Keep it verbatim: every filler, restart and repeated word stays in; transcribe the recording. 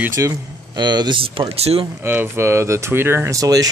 YouTube. Uh, this is part two of uh, the tweeter installation.